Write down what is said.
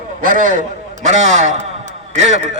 వారు మన